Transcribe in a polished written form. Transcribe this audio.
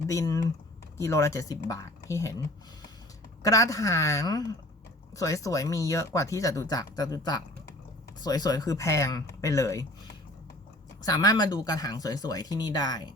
ดินกิโลละ70 บาทที่เห็น กระถาง สวยๆ มีเยอะกว่าที่จตุจักรจตุจักร สวยๆ คือแพงไปเลย สามารถมาดูกระถางสวยๆ ที่นี่ได้